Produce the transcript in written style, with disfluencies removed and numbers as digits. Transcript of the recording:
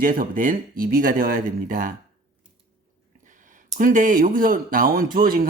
문제에서 된 2b가 되어야 됩니다. 근데 여기서 나온 주어진